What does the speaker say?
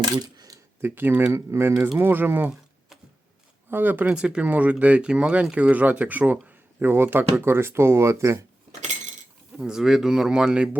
Мабуть, такі ми не зможемо. Але, в принципі, можуть деякі маленькі лежать, якщо його так використовувати з виду нормальний.